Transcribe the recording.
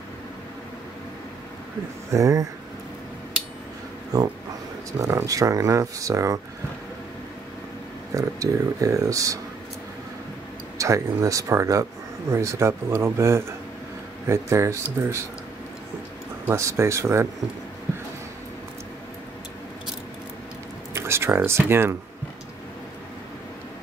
Right there. Oh, it's not on strong enough, so what I gotta do is tighten this part up, raise it up a little bit right there, so there's less space for that. Let's try this again.